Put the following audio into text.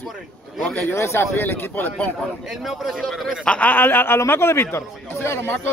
Porque yo desafié el equipo de Pómpano. Él me ofreció tres. A los macos de Víctor. Sí, a los macos.